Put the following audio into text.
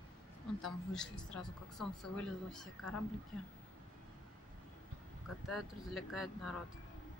Вон там вышли сразу, как солнце вылезло, все кораблики. Катают, развлекают народ.